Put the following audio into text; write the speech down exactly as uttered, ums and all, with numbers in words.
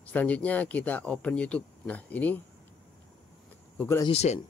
Selanjutnya kita open YouTube. Nah, ini Google Assistant.